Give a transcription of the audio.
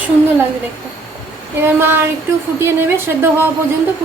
সুন্দর লাগছে দেখতে। এবার মা আর একটু ফুটিয়ে নেবে সেদ্ধ হওয়া পর্যন্ত।